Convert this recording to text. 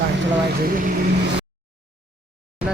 ચલો ભાઈ, જઈએ.